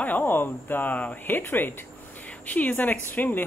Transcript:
All the hatred? She is an extremely